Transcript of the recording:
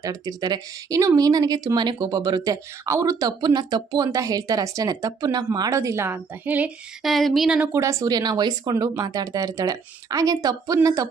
ಮಾತಾಡ್ತಿರ್ತಾರೆ. ಇನ್ನು ಮೀನನಿಗೆ ತುಂಬಾ ಕೋಪ ಬರುತ್ತೆ. ಅವರು ತಪ್ಪನ್ನ ತಪ್ಪು ಅಂತ ಹೇಳ್ತಾರೆ ಅಷ್ಟೇ, ತಪ್ಪನ್ನ ಮಾಡೋದಿಲ್ಲ ಅಂತ ಹೇಳಿ ಮೀನನ್ನು ಕೂಡ ಸೂರ್ಯನ ವಹಿಸ್ಕೊಂಡು ಮಾತಾಡ್ತಾ ಇರ್ತಾಳೆ. ಹಾಗೆ ತಪ್ಪನ್ನ ತಪ್ಪು.